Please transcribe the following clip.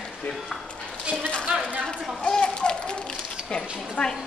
哎，你们挡到人家走。 Here, take a bite.